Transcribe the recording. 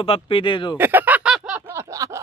पप्पी दे दो।